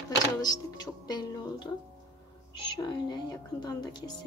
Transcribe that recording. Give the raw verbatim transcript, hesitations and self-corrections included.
Çalıştık. Çok belli oldu. Şöyle yakından da keselim.